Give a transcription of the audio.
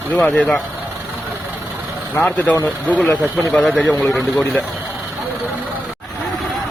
இதுவும் அதே தான். நார்த் டவுனு கூகுளில் சர்ச் பண்ணி பார்த்தா தெரியும் உங்களுக்கு 2 கோடியில்.